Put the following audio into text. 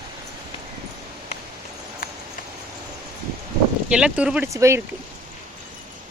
எல்லாம் துருபிடிச்சு போயிருக்கு.